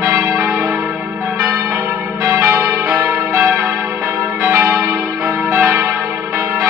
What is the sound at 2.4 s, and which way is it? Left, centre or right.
Change ringing, right.